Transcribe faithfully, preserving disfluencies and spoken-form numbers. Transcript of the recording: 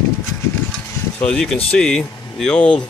So as you can see, the old